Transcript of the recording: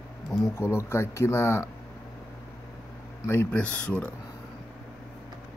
Vamos colocar aqui na impressora.